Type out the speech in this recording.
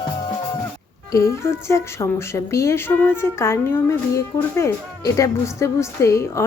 এই হচ্ছে এক সমস্যা, বিয়ের সময় যে কার নিয়মে বিয়ে করবে এটা বুঝতে বুঝতেই।